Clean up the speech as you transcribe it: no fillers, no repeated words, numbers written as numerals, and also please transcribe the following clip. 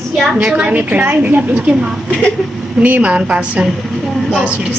Ja, schau mal, die kleinen, die habe ich gemacht. Nie mal anpassen. Was.